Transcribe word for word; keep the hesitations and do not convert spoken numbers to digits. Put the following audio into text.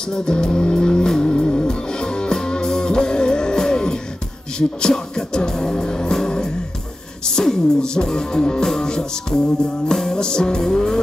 Slediš. Glej, že čakate, siv zvezdi božja skodrane lase.